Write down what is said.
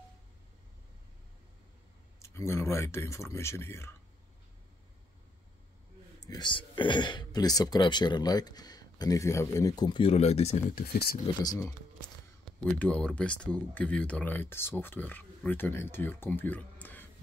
I'm gonna write the information here. Yes. Please subscribe, share and like. And if you have any computer like this, you need to fix it, let us know. We do our best to give you the right software written into your computer.